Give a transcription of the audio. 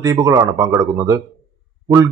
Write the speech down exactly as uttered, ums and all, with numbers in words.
ടീമുകളാണ് പങ്കെടുക്കുന്നത്.